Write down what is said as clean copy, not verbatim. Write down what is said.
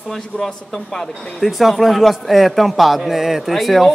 Flange grossa tampada. Que tem que ser uma flange grossa, tampada, né? Tem que ser uma